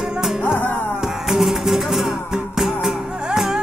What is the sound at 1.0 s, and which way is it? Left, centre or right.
Music, centre.